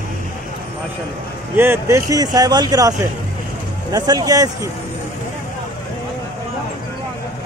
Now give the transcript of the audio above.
माशाल्लाह। ये देसी साहिवाल क्रॉस है। नस्ल क्या है इसकी?